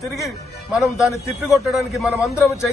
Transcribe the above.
తిరిగి మనం దాన్ని తిప్పికొట్టడానికి మనం అందరం.